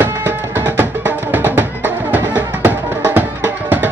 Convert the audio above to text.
(no speech)